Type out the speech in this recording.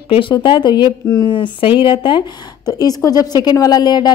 Press होता है तो ये सही रहता है। तो इसको जब सेकंड वाला लेयर।